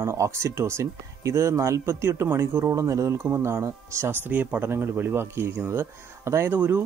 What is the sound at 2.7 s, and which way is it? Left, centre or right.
Speech, right.